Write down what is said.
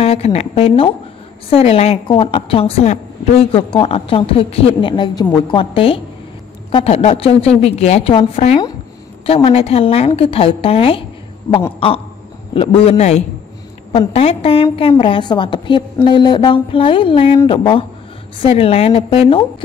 ខណៈពេលនោះសេរីឡាគាត់អត់ចង់ស្លាប់ ឬក៏គាត់អត់ចង់ធ្វើឃាតអ្នកនៅជាមួយគាត់ទេ គាត់ត្រូវដកជើងចេញពីហ្គាជាន់ហ្វ្រាំង ចឹងបានន័យថាឡានគឺត្រូវតែបង្អក់ល្បឿនហើយ។ ប៉ុន្តែតាមកាមេរ៉ាសុវត្ថិភាពនៅលើដងផ្លូវ ឡានរបស់សេរីឡានៅពេលនោះ